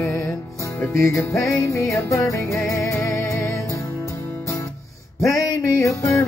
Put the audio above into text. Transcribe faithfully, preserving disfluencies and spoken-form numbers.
If you could paint me a Birmingham, paint me a Birmingham.